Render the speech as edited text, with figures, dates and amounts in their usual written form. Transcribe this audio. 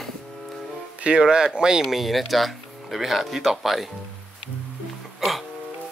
ที่แรกไม่มีนะจ๊ะ เดี๋ยวไปหาที่ต่อไป